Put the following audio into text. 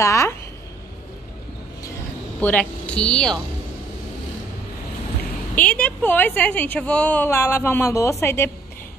Por aqui, ó. E depois, né, gente, eu vou lá lavar uma louça e depois.